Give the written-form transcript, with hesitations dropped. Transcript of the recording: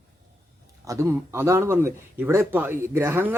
അതാണ് പറഞ്ഞത്. ഇവിടെ ഗ്രഹങ്ങൾ.